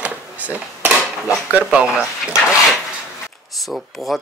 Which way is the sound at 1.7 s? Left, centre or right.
Centre.